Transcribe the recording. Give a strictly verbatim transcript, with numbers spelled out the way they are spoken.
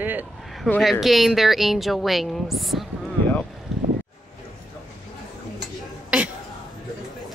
Who have gained their angel wings. Yep.